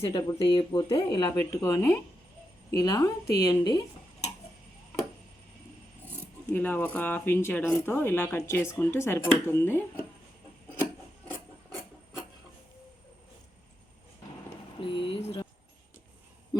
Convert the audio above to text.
తీసేటప్పుడు తీయకపోతే ఇలా పెట్టుకొని ఇలా తీయండి. ఇలా ఒక హాఫ్ ఇంచ్ ఎడంతో ఇలా కట్ చేసుకుంటే సరిపోతుంది. ప్లీజ్.